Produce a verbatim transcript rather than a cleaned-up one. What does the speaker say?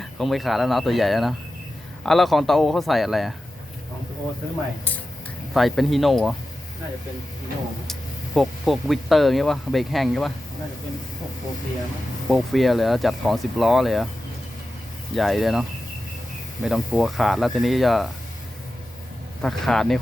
คงไม่ขาดแล้วเนาะตัวใหญ่แล้วนะ อ่ะแล้วของตาโอเขาใส่อะไรอะ ของโอซื้อใหม่ ใส่เป็นฮีโน่เหรอ น่าจะเป็นฮีโน่ พวกพวกวิกเตอร์เงี้ยวะเบรกแห้งใช่ปะ น่าจะเป็นพวกโปรเฟียมั้ง โปรเฟียเลยเหรอจัดของสิบล้อเลยเหรอ ใหญ่เลยเนาะ ไม่ต้องกลัวขาดแล้วทีนี้จะ ถ้าขาดนี่